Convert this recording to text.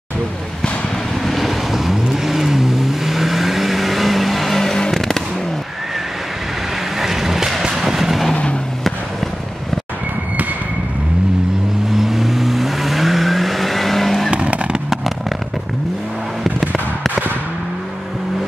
(no speech)